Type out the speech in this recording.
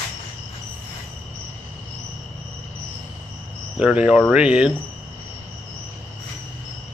There they are red.